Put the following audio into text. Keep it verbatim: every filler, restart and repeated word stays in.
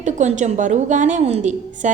కొంచెం బరువుగానే వుంది.